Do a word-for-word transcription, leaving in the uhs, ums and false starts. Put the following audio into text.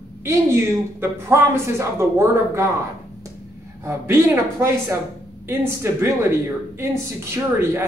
In you the promises of the Word of God. Uh, being in a place of instability or insecurity.